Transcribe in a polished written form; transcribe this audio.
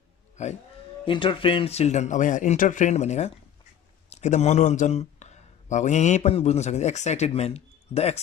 है। इन्टरटेन्ड चिल्ड्रन, अब यहाँ इन्टरटेन्ड भनेका एकदम मनोरञ्जन भएको, यहीँ पनि बुझ्न सकिन्छ। Excited man, the.